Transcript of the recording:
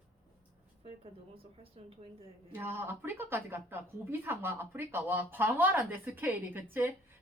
아프리카 녹음속 활쏘는 토인들에게. 야, 아프리카까지 갔다. 고비 상황, 아프리카. 와, 광활한데 스케일이, 그치?